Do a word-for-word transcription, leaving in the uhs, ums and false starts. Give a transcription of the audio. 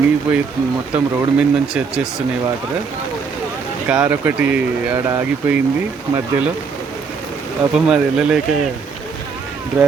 మునిగిపోయి మొత్తం రోడ్డు మీద నుంచి వచ్చేస్తున్నాయి వాటర్. కార్ ఒకటి ఆడ ఆగిపోయింది మధ్యలో. పాపం అది వెళ్ళలేక.